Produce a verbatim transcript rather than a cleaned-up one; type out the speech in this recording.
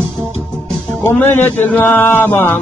Come ne te.